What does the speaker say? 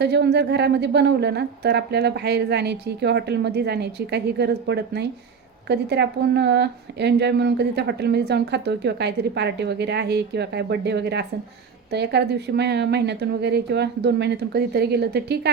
जेवण जर घरामध्ये बनवलं ना तर आपल्याला बाहेर जाण्याची किंवा हॉटेलमध्ये जाण्याची काही गरज पडत नाही. कधीतरी आपण एन्जॉय म्हणून कधीतरी हॉटेलमध्ये जाऊन खातो किंवा काहीतरी पार्टी वगैरे आहे किंवा काय बड्डे वगैरे असेल तर एका दिवशी महिन्यातून वगैरे किंवा 2 महिन्यातून कधीतरी गेलं तर ठीक आहे.